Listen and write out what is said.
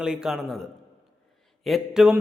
ഈ കാണുന്നത്. ഏറ്റവും.